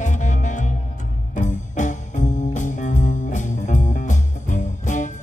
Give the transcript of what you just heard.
(no speech)